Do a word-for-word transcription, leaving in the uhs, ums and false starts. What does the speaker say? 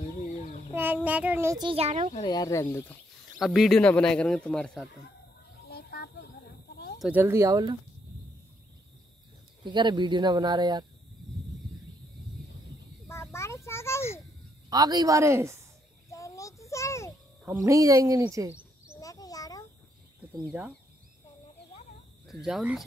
मैं मैं तो नीचे जा रहा हूँ। अरे यार रहने दो, तो अब वीडियो ना बनाया करेंगे तुम्हारे साथ हम। नहीं पापा बना करे। तो जल्दी आओ लो। ठीक है, वीडियो ना बना रहे यार। बारिश आ गई, आ गई बारिश, चल नीचे चल। हम नहीं जाएंगे नीचे। मैं तो जा रहा हूँ। तो तुम जाओ, मैं तो जा रहा हूँ। तो जाओ नीचे।